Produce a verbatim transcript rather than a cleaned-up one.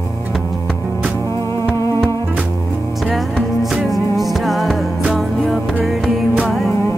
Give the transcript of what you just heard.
Tattoo stars on your pretty white.